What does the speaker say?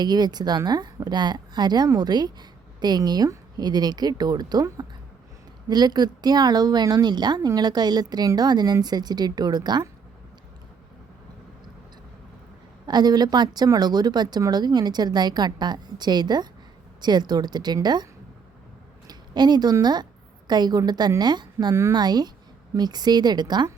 വെച്ചതാണ്. ഒരു അരമുറി തേങ്ങയും ഇതിലേക്ക് ഇട്ട് കൊടുത്തു. ഇതിൽ കൃത്യ അളവ് വേണമെന്നില്ല, നിങ്ങളെ കയ്യിൽ എത്രയുണ്ടോ അതിനനുസരിച്ചിട്ട് ഇട്ട് കൊടുക്കാം. അതേപോലെ പച്ചമുളക്, ഒരു പച്ചമുളക് ഇങ്ങനെ ചെറുതായി കട്ട ചെയ്ത് ചേർത്ത് കൊടുത്തിട്ടുണ്ട്. ഇനി ഇതൊന്ന് കൈകൊണ്ട് തന്നെ നന്നായി മിക്സ് ചെയ്തെടുക്കാം.